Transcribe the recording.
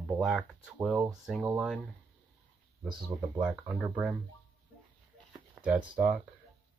Black twill single line. This is with the black underbrim. Dead stock.